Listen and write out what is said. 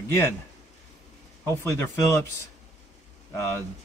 Again, hopefully they're Phillips.